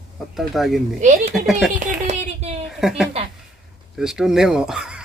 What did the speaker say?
మొత్తం తాగింది. Very good, very good, very good. Taste ఉందేమో.